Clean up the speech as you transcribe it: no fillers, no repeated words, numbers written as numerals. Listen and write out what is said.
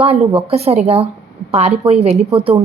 వాళ్ళు ఒక్కసారిగా పారిపోయి వెళ్ళిపోతూ.